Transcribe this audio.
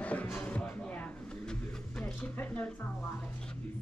Yeah. Yeah, she put notes on a lot of things.